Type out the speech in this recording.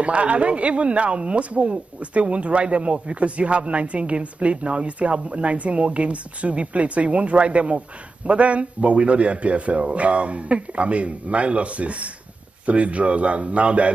I think even now, most people still won't write them off because you have 19 games played now. You still have 19 more games to be played, so you won't write them off. But then... But we know the NPFL. I mean, 9 losses, 3 draws, and now they're